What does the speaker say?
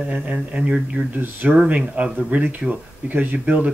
And you're deserving of the ridicule because you build a